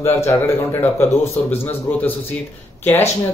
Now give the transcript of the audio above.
Chartered accountant, आपका दोस्त और business growth associate. Cash में।